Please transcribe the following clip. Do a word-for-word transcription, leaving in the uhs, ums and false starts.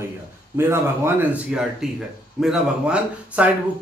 भैया, मेरा भगवान N C E R T है, मेरा भगवान साइड बुक।